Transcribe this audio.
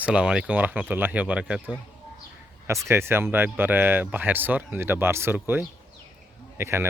আসসালামু আলাইকুম রহমতুল্লাহি বারাকাতু। আজকে এসে আমরা একবারে বাহেরচর, যেটা বারসর কই, এখানে।